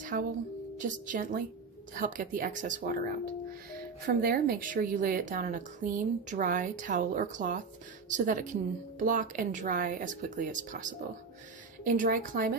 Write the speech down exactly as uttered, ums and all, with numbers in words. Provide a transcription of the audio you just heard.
Towel just gently to help get the excess water out. From there, make sure you lay it down on a clean, dry towel or cloth so that it can block and dry as quickly as possible. In dry climates,